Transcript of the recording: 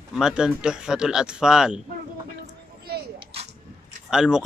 Matan Tuhfatul Atfal.